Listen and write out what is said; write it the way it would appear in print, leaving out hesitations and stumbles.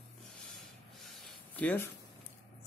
Clear?